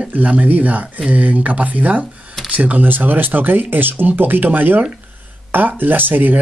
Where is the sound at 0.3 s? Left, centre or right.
Right.